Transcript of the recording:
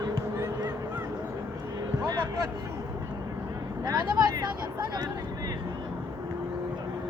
Рома, працюй! Давай, давай, Саня, Саня, бери.